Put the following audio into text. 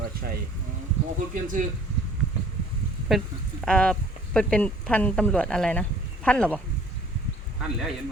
รชัย อ๋อคุณเปลี่ยนชื่อ เพิ่นเป็นพันตำรวจอะไรนะ พันเหรอบ่ พันแล้วเห็น